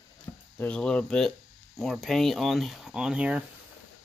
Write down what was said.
There's a little bit more paint on here.